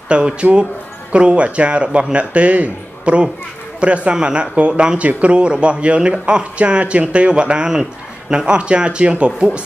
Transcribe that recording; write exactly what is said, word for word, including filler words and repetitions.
ទៅជួបគ្រូអាចារ្យរបស់អ្នកទេ ព្រោះព្រះសមណគោតមជាគ្រូរបស់យើងនេះអស្ចារ្យជាងទេវតានិងនិងអស្ចារ្យជាងពពួក។